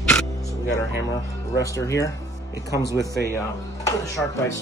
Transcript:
So we got our hammer arrestor here. It comes with a SharkBite.